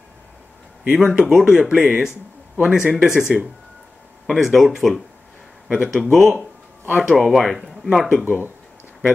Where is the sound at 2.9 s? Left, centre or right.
Centre.